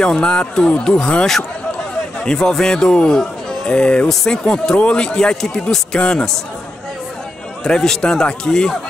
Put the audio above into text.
Campeonato do Rancho, envolvendo o Sem Controle e a equipe dos Canas. Entrevistando aqui.